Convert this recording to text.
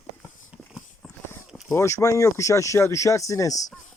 Koşmayın yokuş aşağı, düşersiniz.